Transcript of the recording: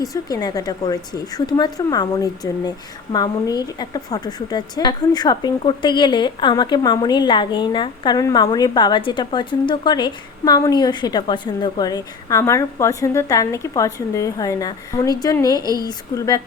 কিছু কেনাকাটা করেছি শুধুমাত্র মামুনির জন্যে। মামুনির একটা ফটোশ্যুট আছে। এখন শপিং করতে গেলে আমাকে মামুনির লাগেই না, কারণ মামুনির বাবা যেটা পছন্দ করে মামুনিও সেটা পছন্দ করে। আমার পছন্দ তার নাকি পছন্দই হয় না। মামুনির জন্যে এই স্কুল ব্যাগ।